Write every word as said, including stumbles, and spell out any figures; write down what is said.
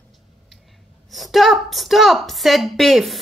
Stop, stop, said Biff.